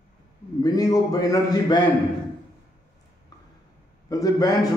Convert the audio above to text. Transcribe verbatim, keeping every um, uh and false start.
Meaning of energy band. पहले band.